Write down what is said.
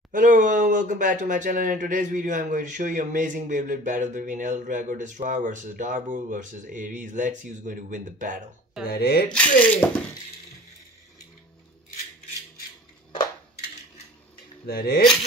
Hello everyone, welcome back to my channel. In today's video I'm going to show you amazing Beyblade battle between L-Drago Destroyer versus Darbull versus Aries. Let's see who's going to win the battle. Let it rip. Let it.